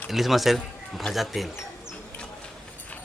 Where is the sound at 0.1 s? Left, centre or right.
Centre.